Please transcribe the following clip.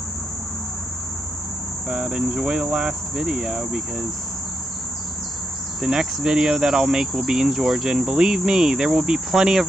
But enjoy the last video, because the next video that I'll make will be in Georgia, and believe me, there will be plenty of